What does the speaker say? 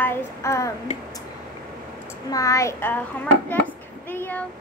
Guys, my homework desk video.